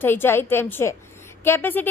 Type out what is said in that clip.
થઈ જાય તેમ છે. કેપેસિટી.